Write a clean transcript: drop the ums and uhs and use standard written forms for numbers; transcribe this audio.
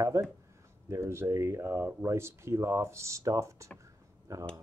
Have it. There's a rice pilaf stuffed.